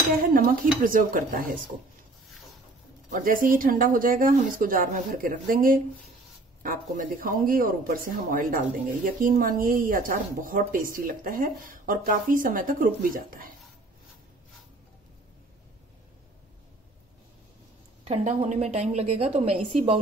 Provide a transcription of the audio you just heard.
क्या है, नमक ही प्रिजर्व करता है इसको। और जैसे ही ठंडा हो जाएगा हम इसको जार में भर के रख देंगे, आपको मैं दिखाऊंगी, और ऊपर से हम ऑयल डाल देंगे। यकीन मानिए ये अचार बहुत टेस्टी लगता है और काफी समय तक रुक भी जाता है। ठंडा होने में टाइम लगेगा तो मैं इसी बाउल